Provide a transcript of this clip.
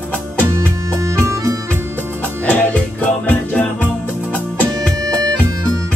Elle est comme un diamant.